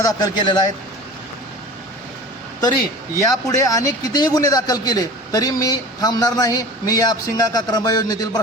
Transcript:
दाखल केलेला आहे. तरी यापुढे आणि कितीही गुन्हे दाखल केले तरी मी थांबणार नाही. मी या अपसिंगा काक्रंबा योजनेतील.